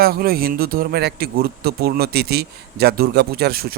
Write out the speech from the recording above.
হলো হিন্দু ধর্মের একটি গুরুত্বপূর্ণ তিথি, যা দুর্গাপূজার সূচনা।